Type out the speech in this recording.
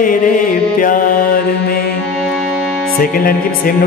तेरे प्यार में। सेकंड लाइन की सेम नोट।